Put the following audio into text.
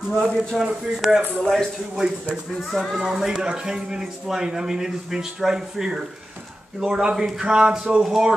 You know, I've been trying to figure out for the last 2 weeks, there's been something on me that I can't even explain. I mean, it has been straight fear. Lord, I've been crying so hard.